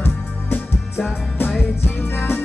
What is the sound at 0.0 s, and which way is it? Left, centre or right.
Music, left.